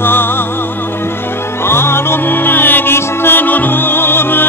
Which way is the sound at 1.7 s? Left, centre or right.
Left.